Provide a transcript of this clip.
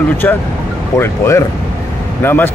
Lucha por el poder. Nada más.